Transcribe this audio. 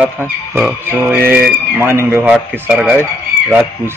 था। हाँ। तो ये माइनिंग विभाग के सर गए राजपूत।